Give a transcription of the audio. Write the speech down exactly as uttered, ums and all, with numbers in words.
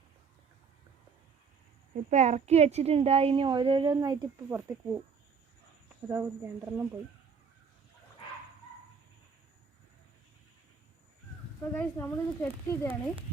ഇപ്പം ഇറക്കി വെച്ചിട്ടുണ്ട്. ഇനി ഓരോരോന്നായിട്ട് ഇപ്പോൾ പുറത്തേക്ക് പോകും. അതാ രണ്ടെണ്ണം പോയി. ഇപ്പോൾ ഗൈസ്, നമ്മളിത് കെട്ടിയിട്ടാണ്.